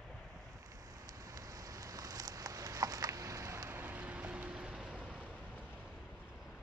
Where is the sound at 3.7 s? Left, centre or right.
Right.